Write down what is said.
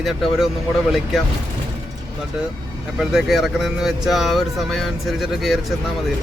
കഴിഞ്ഞിട്ട് അവരെ ഒന്നും കൂടെ വിളിക്കാം. എന്നിട്ട് എപ്പോഴത്തേക്ക് ഇറക്കണമെന്ന് വെച്ചാൽ ആ ഒരു സമയം അനുസരിച്ചിട്ട് കയറി ചെന്നാൽ മതി.